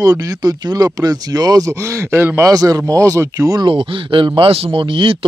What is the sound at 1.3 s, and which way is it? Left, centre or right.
Speech, right.